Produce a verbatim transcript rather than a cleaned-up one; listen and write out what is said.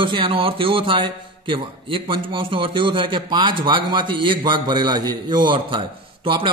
છે. એનો અર્થ એવો થાય કે એક પંચમાંશનો અર્થ એવો થાય કે પાંચ ભાગમાંથી એક ભાગ ભરેલા છે, એવો અર્થ થાય. તો આપણે.